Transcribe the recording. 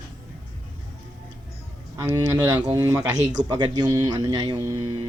Ang ano lang, kung makahigop agad yung ano niya, yung